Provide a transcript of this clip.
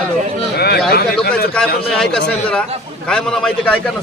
हे ऐका, लोकांचं काय म्हणणं आहे ऐका साहेब जरा. काय म्हणा माहिती का, ऐका ना.